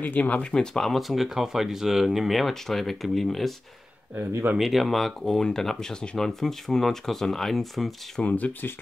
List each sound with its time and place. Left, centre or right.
0.0 s speech: left
0.4 s speech: centre
1.0 s speech: centre
4.6 s speech: centre
8.3 s speech: left